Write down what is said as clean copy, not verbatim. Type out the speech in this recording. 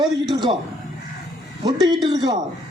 மோதிக்கிட்டு இருக்கோம், முட்டிக்கிட்டு இருக்கோம்.